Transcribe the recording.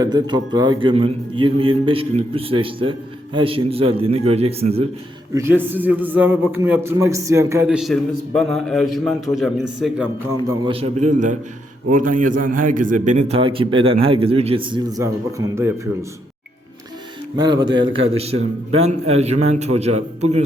Yerde toprağa gömün. 20-25 günlük bir süreçte her şeyin düzeldiğini göreceksinizdir. Ücretsiz yıldızname bakımı yaptırmak isteyen kardeşlerimiz bana Ercüment Hocam Instagram kanalından ulaşabilirler. Oradan yazan herkese, beni takip eden herkese ücretsiz yıldızname bakımını da yapıyoruz. Merhaba değerli kardeşlerim. Ben Ercüment Hoca. Bugün